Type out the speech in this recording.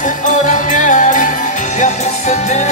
Seorang gadis yang sedang.